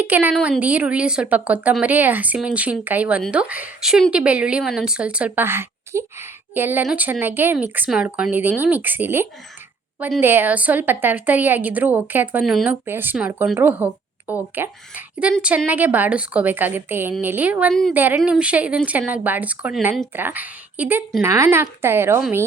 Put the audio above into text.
ಇದಕ್ಕೆ ನಾನು ಒಂದು ಈರುಳ್ಳಿ, ಸ್ವಲ್ಪ ಕೊತ್ತಂಬರಿ, ಹಸಿಮೆಣ್ಸಿನ್ಕಾಯಿ ಒಂದು, ಶುಂಠಿ ಬೆಳ್ಳುಳ್ಳಿ ಒಂದೊಂದು ಸ್ವಲ್ಪ ಸ್ವಲ್ಪ ಹಾಕಿ ಎಲ್ಲನೂ ಚೆನ್ನಾಗೆ ಮಿಕ್ಸ್ ಮಾಡ್ಕೊಂಡಿದ್ದೀನಿ ಮಿಕ್ಸಿಲಿ. ಒಂದೇ ಸ್ವಲ್ಪ ತರ್ತರಿಯಾಗಿದ್ದರೂ ಓಕೆ, ಅಥವಾ ನುಣ್ಣಗೆ ಪೇಸ್ಟ್ ಮಾಡಿಕೊಂಡ್ರು ಓಕೆ. ಇದನ್ನು ಚೆನ್ನಾಗೆ ಬಾಡಿಸ್ಕೋಬೇಕಾಗುತ್ತೆ ಎಣ್ಣೆಲಿ. ಒಂದೆರಡು ನಿಮಿಷ ಇದನ್ನು ಚೆನ್ನಾಗಿ ಬಾಡಿಸ್ಕೊಂಡ ನಂತರ ಇದಕ್ಕೆ ನಾನು ಹಾಕ್ತಾಯಿರೋ.